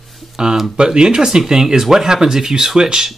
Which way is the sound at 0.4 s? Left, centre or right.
Right.